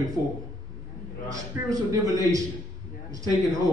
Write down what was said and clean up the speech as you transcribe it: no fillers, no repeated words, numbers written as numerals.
Before. Right. Spiritual divination is taking hold.